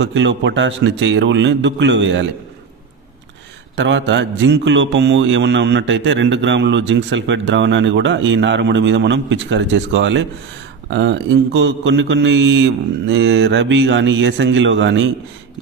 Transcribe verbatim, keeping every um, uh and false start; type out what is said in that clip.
Kilo పొటాష్నిచ్చే ఎరువుల్ని దుక్కులో వేయాలి. తర్వాత జింక్ లోపము ఏమన్నా ఉన్నట్టయితే రెండు గ్రాములు జింక్ సల్ఫేట్ ద్రావణాన్ని కూడా ఈ నారుమడి మీద మనం పిచికారీ చేసుకోవాలి. ఇంకో కొన్ని కొన్ని రబీ కానీ ఏసంగిలో కానీ.